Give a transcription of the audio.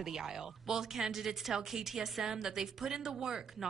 The aisle. Both candidates tell KTSM that they've put in the work, not